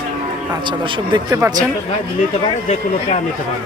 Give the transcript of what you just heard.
আচ্ছা দর্শক দেখতে পাচ্ছেন। ভাই নিতে পারে, যে কোনোটা নিতে পারে।